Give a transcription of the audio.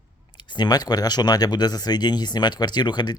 Снимать квартиру. А что, Надя буде за свои деньги снимать квартиру, ходить?